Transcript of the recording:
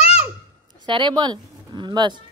సరే బోల్. బస్.